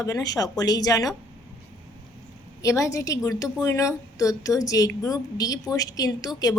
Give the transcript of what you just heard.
হবে না, সকলেই জানো। এবার যেটি গুরুত্বপূর্ণ তথ্য যে group D post কিন্তু কেবল।